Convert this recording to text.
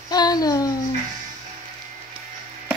Hello.